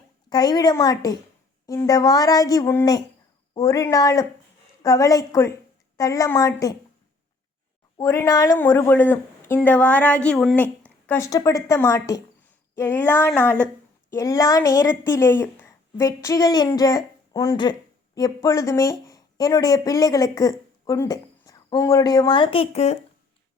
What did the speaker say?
கைவிட மாட்டேன். இந்த வாராகி உன்னை ஒரு நாளும் கவலைக்குள் தள்ள மாட்டேன். ஒரு நாளும் ஒரு பொழுதும் இந்த வாராகி உன்னை கஷ்டப்படுத்த மாட்டேன். எல்லா நாளும் எல்லா நேரத்திலேயும் வெற்றிகள் என்ற ஒன்று எப்பொழுதுமே என்னுடைய பிள்ளைகளுக்கு உண்டு. உங்களுடைய வாழ்க்கைக்கு.